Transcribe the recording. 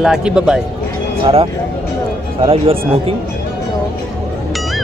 Lucky, bye bye. Sara, Sara, you are smoking? No.